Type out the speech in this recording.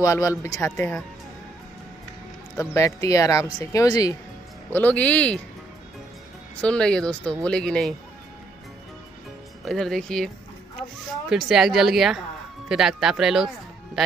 वाल वाल बिछाते हैं तब बैठती है आराम से। क्यों जी बोलोगी? सुन रही है दोस्तों, बोलेगी नहीं। इधर देखिए फिर से आग जल गया, फिर आग ताप रहे लोग।